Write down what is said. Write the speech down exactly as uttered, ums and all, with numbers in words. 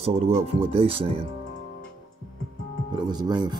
Over the world from what they saying. But it was the Ring of